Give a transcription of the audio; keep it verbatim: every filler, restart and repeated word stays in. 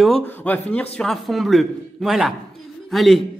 On va finir sur un fond bleu. Voilà. Allez.